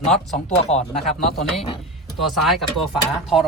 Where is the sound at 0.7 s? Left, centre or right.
Centre.